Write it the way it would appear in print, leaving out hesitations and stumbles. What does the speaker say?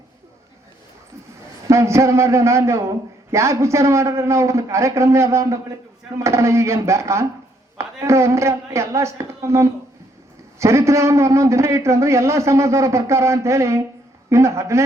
ನಾವು ವಿಚಾರ ಮಾಡಿದೆವು, ನಾಂದೆವು ಯಾಕೆ ವಿಚಾರ ಮಾಡಿದ್ರೆ ನಾವು ಒಂದು ಕಾರ್ಯಕ್ರಮ ಅದ ಅಂದ ಬಳಿಕ ವಿಚಾರ ಮಾಡೋಣ, ಈಗೇನ್ ಬೇಡ. ಪಾದಯಾತ್ರೆ ಒಂದೇ ಅಲ್ಲ, ಎಲ್ಲಾ ಶರಣರ ಒಂದೊಂದು ಚರಿತ್ರೆಯನ್ನು ಒಂದೊಂದು ದಿನ ಇಟ್ರು ಅಂದ್ರೆ ಎಲ್ಲಾ ಸಮಾಜದವರು ಬರ್ತಾರ ಅಂತ ಹೇಳಿ ಇನ್ನು 15.